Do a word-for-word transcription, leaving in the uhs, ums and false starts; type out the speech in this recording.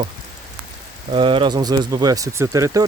Е, Разом з О С Б Б всю цю територію.